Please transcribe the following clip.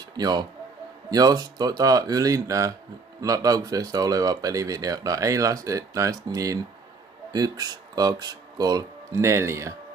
Joo. Jos tota ylintä latauksessa oleva pelivideota ei laskettaisi, niin 1, 2, 3, 4.